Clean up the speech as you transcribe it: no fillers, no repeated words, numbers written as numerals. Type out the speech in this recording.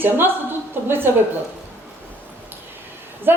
У нас тут таблиця виплат.